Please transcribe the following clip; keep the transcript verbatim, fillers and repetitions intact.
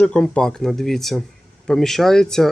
Компактна, дивіться, поміщається.